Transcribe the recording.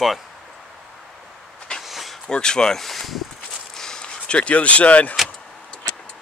Fine. Works fine. Check the other side.